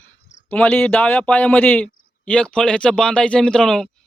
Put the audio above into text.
तुम्हाला डाव्या पायामध्ये एक फळ ह्याचं बांधायचं आहे मित्रांनो.